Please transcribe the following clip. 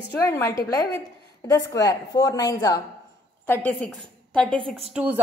2 and multiply with the square. 4 9s are 36, 36 2s.